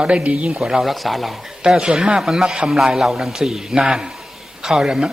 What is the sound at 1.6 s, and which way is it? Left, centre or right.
Speech, centre.